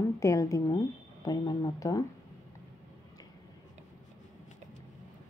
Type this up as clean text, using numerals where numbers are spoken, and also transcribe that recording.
তেল দিমু পরিমাণ মতো।